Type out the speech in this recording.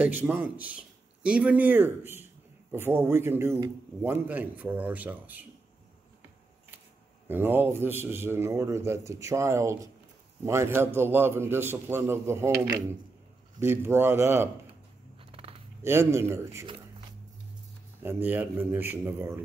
Takes months, even years, before we can do one thing for ourselves. And all of this is in order that the child might have the love and discipline of the home and be brought up in the nurture and the admonition of our